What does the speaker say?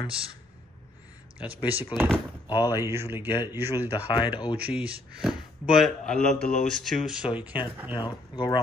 That's basically all I usually get. Usually the high, the OGs. But I love the lows too, so you can't, you know, go wrong.